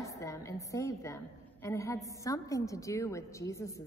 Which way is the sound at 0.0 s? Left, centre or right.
Centre.